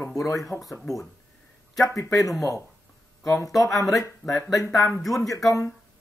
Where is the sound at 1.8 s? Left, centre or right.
Left.